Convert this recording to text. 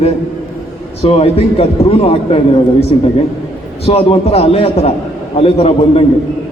So I think ಅದು ಪ್ರೂವ್ನು ಆಗ್ತಾ ಇದೆ ಇವಾಗ ರೀಸೆಂಟಾಗಿ. ಸೊ ಅದು ಒಂಥರ ಅಲೆ ಥರ ಬಂದಂಗೆ.